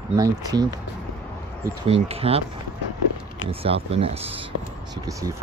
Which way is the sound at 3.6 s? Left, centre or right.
Right.